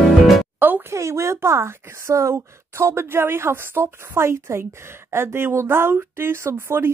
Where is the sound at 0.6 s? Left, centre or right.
Right.